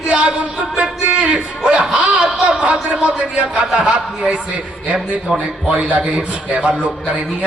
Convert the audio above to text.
আগন্তুক ব্যক্তি ওই হাত বা হাতের মধ্যে নিয়ে কাটা হাত নিয়ে আইছে, এমনি তো অনেক ভয় লাগে। এবার লোকটারে নিয়ে।